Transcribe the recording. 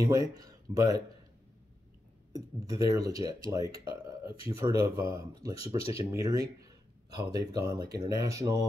Anyway, but they're legit. Like if you've heard of like Superstition Meadery, how they've gone like international.